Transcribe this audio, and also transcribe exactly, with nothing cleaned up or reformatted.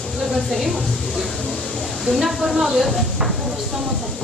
Lo conseguimos. De una forma o de otra, todos somos.